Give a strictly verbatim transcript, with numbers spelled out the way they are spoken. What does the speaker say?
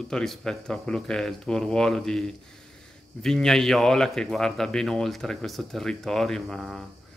Rispetto a quello che è il tuo ruolo di vignaiola che guarda ben oltre questo territorio, ma